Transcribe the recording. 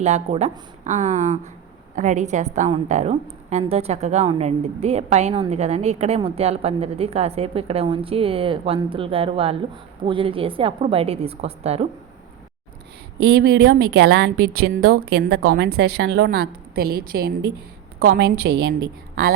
ఇలా కూడా రెడీ చేస్తూ ఉంటారు. ఎంతో చక్కగా ఉండండి. పైన ఉంది కదండి, ఇక్కడే ముత్యాల పందిరిది. కాసేపు ఇక్కడే ఉంచి పంతులు గారు వాళ్ళు పూజలు చేసి అప్పుడు బయటికి తీసుకొస్తారు. ఈ వీడియో మీకు ఎలా అనిపించిందో కింద కామెంట్ సెషన్లో నాకు తెలియచేయండి, కామెంట్ చేయండి.